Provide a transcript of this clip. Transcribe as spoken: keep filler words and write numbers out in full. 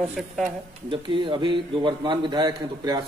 आवश्यकता है। जबकि अभी जो वर्तमान विधायक हैं तो प्रयास।